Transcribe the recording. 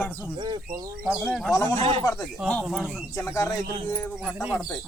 పొలం ఉన్న వాళ్ళు పడుతుంది, చిన్నకారు రైతులకి పడతాయి.